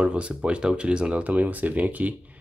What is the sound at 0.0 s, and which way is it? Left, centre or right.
Speech, right.